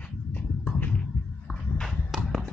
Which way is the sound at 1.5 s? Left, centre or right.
Centre.